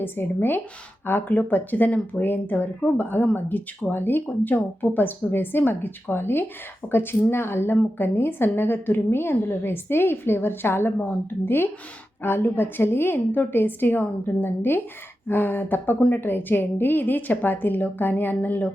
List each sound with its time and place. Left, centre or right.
0.0 s speech: left